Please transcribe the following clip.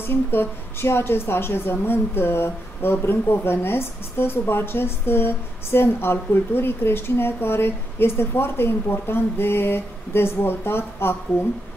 Simt că și acest așezământ brâncovenesc stă sub acest semn al culturii creștine care este foarte important de dezvoltat acum.